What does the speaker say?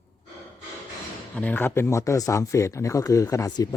อันนี้นะครับเป็นมอเตอร์3เฟส อันนี้ก็คือขนาด10